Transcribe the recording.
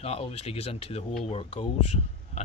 That obviously goes into the hole where it goes, and